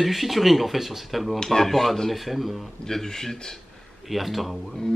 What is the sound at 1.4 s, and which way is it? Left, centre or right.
Speech, centre.